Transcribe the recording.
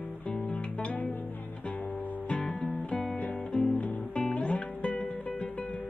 Yeah.